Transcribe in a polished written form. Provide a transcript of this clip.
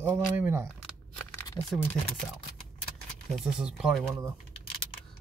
Oh, no, maybe not. Let's see if we can take this out. Because this is probably one of the